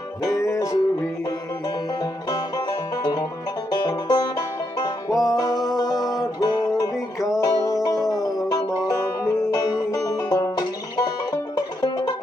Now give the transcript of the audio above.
Misery. What will become of me?